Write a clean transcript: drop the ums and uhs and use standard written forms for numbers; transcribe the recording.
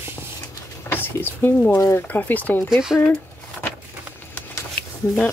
Excuse me, more coffee stained paper. Matte.